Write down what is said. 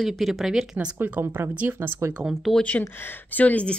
Перепроверки, насколько он правдив, насколько он точен, все ли здесь.